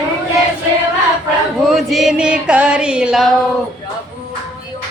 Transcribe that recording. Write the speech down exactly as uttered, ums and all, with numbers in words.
સેવા પ્રભુજીની કરી લઉં. પ્રભુ.